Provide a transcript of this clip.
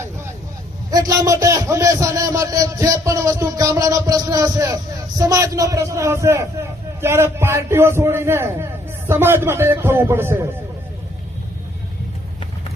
એટલા માટે હંમેશાને માટે જે પણ વસ્તુ ગામડાનો પ્રશ્ન હશે, સમાજનો પ્રશ્ન હશે, ત્યારે પાર્ટીઓ છોડીને સમાજ માટે એક થવું પડશે.